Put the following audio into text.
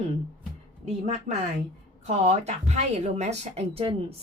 ดีมากมาย ขอจากไพ่ Romance Angel.